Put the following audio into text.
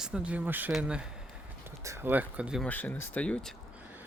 На дві машини. Тут легко дві машини стають.